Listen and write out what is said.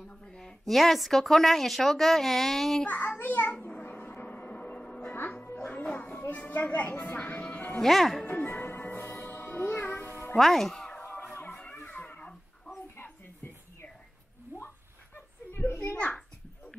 Yes, coconut and sugar and. But Aaliyah. Huh? Aaliyah, there's sugar inside. Yeah. Yeah. Why? Absolutely not.